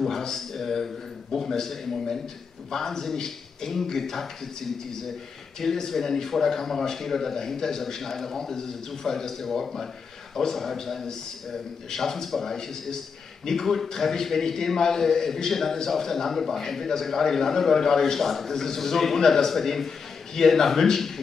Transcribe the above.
Du hast Buchmesse im Moment wahnsinnig eng getaktet sind diese. Till ist, wenn er nicht vor der Kamera steht oder dahinter, ist er im Schneideraum. Das ist ein Zufall, dass der überhaupt mal außerhalb seines Schaffensbereiches ist. Nico treffe ich, wenn ich den mal erwische, dann ist er auf der Landebahn. Entweder ist er gerade gelandet oder gerade gestartet. Das ist sowieso ein Wunder, dass wir den hier nach München kriegen.